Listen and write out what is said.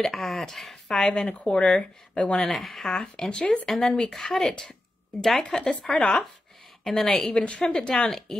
At 5 1/4 by 1.5 inches, and then we cut it, die cut this part off, and then I even trimmed it down.